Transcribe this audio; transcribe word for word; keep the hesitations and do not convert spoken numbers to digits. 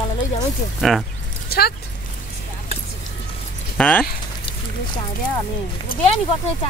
हाँ। हाँ? बिहानी।